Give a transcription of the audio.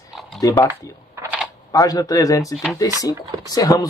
debateram. Página 335, encerramos.